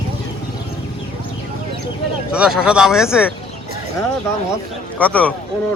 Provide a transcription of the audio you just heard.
দাদা, শশা দাম হয়েছে? হ্যাঁ, দাম হচ্ছে। কত? 15।